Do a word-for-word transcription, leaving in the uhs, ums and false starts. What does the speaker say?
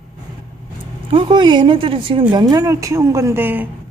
아이고, 얘네들이 지금 몇 년을 키운 건데.